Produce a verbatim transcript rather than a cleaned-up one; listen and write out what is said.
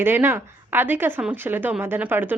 ఏదైనా అధిక సమస్యలతో మదన పడుతు.